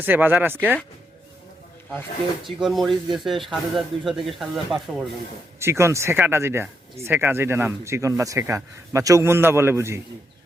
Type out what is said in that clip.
বাজার আজকে? আজকে চিকন মরিচ গেছে 7200 থেকে 7500 পর্যন্ত। চিকন সেকাটা যেটা, সেকা যেটা নাম, চিকন বা সেকা বা চোখমুন্দা বলে বুঝি।